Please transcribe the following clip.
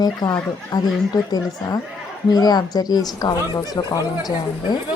కాదు, అది ఏంటో తెలుసా? మీరే అబ్జర్వ్ చేసి కామెంట్ బాక్స్లో కామెంట్ చేయండి.